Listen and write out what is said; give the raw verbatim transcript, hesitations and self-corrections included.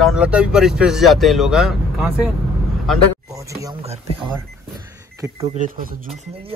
लगता भी पर इस पे से जाते हैं लोग। हाँ कहाँ से? अंडर पहुंच गया हूँ घर पे और किट्टू के लिए थोड़ा सा जूस ले लिया।